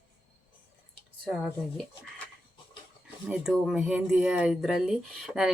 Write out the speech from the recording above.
So ಹಾಗಾಗಿ ಇದು ಮೆಹಂದಿಯ ಇದರಲ್ಲಿ ನಾನು.